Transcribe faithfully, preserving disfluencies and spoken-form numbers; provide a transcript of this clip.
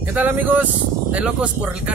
¿Qué tal, amigos de Locos por el Kart?